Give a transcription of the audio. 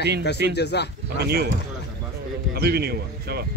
अभी नहीं हुआ, अभी भी नहीं हुआ। शाबाश।